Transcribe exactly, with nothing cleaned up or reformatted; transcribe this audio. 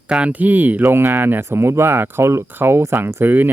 การที่โรงงานเนี่ยสมมุติว่าเขาเขาสั่งซื้อเนี่ย